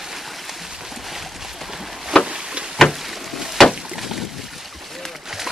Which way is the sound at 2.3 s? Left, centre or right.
Centre.